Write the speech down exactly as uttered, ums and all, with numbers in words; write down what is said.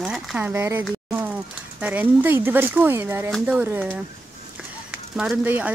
வேறு எதையும் வேறு எந்த இது வரைக்கும் வேறு எந்த ஒரு மருந்தையும்.